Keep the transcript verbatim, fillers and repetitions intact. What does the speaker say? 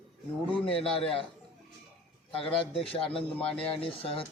निवडून येणाऱ्या नगराध्यक्ष आनंद माने आणि सह.